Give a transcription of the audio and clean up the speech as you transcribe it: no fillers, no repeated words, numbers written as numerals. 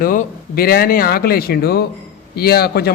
బిర్యానీ ఆకులు వేసిండు. ఇక కొంచెం.